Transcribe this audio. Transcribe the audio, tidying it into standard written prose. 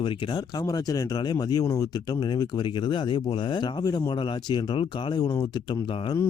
வருகிறார். காமராஜர் என்றாலே மதிய உணவு திட்டம் நினைவுக்கு வருகிறது. அதே போல திராவிட மாடல் ஆட்சி என்றால் காலை உணவு திட்டம் தான்.